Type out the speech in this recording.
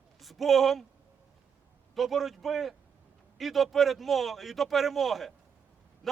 З Богом, до боротьби і до перемоги.